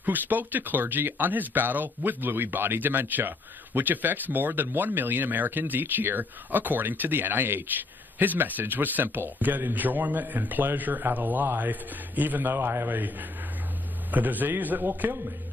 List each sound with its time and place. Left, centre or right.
0.0 s speech: right
12.5 s a man's voice: right